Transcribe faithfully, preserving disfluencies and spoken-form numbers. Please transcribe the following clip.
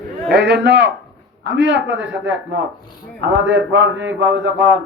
এই জন্য আমি আপনাদের সাথে একমত। আমাদের প্রশাসনিকভাবে যখন।